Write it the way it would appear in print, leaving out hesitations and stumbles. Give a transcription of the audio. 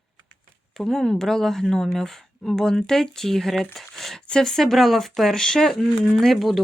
По-моєму, брала гномів. Бонте Тігрет. Це все брала вперше, не буду.